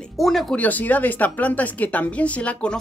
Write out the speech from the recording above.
Una curiosidad de esta planta es que también se la conoce